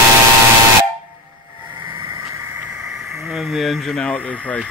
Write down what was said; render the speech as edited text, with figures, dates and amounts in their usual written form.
And the engine out is right